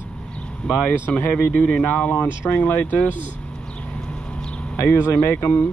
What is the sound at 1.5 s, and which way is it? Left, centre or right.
Speech, left.